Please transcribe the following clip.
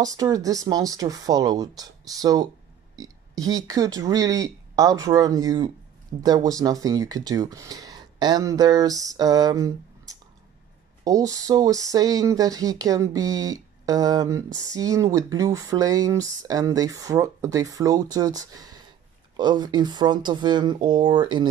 Faster this monster followed, so he could really outrun you. There was nothing you could do. And there's also a saying that he can be seen with blue flames, and they floated in front of him or in